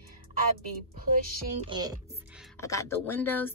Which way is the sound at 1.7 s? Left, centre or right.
Centre.